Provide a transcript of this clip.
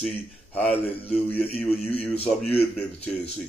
Hallelujah. Even some of you in Memphis, Tennessee.